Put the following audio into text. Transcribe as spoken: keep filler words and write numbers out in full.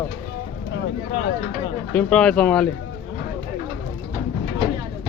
पिंपळाचा माल आहे.